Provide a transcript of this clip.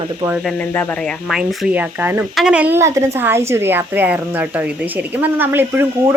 അതുപോലെ തന്നെ എന്താ പറയുക, മൈൻഡ് ഫ്രീ ആക്കാനും അങ്ങനെ എല്ലാത്തിനും സഹായിച്ചൊരു യാത്രയായിരുന്നു കേട്ടോ ഇത്. ശരിക്കും പറഞ്ഞാൽ നമ്മളെപ്പോഴും കൂടെ.